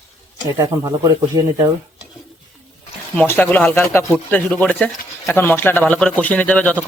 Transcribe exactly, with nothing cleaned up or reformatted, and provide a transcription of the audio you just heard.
এটা এখন ভালো করে কষিয়ে নিতে হবে। মশলাগুলো হালকা হালকা ফুটতে শুরু করেছে। এখন মশলাটা ভালো করে কষিয়ে নিতে হবে যতক্ষণ।